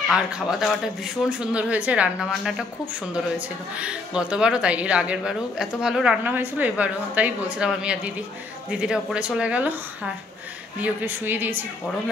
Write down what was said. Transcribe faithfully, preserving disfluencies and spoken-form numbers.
আর খাওয়া দাওয়াটা ভীষণ সুন্দর হয়েছে, রান্না বান্নাটা খুব সুন্দর হয়েছিল। গতবারও তাই, এর আগের বারও এত ভালো রান্না হয়েছিল, এবারও তাই বলছিলাম আমি আর দিদি। দিদিরা ওপরে চলে গেল আর রিওকে শুয়ে দিয়েছি, গরম।